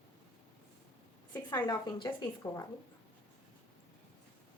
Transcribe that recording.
6.5 inches తీసుకోవాలి.